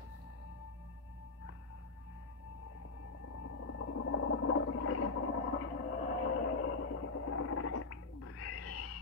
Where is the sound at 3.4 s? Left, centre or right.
Left.